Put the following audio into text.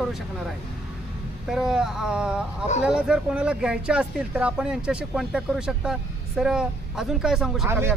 करू शकणार आहे. तर आपल्याला जर कोणाला घ्यायच्या असतील तर आपण यांच्याशी कॉन्टॅक्ट करू शकता. सर, अजून काय सांगू शकाल?